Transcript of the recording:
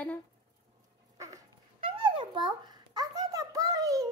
Another bow. I got a bow.